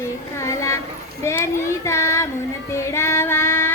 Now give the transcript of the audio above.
ખલા બેની તમુન તેડાવા.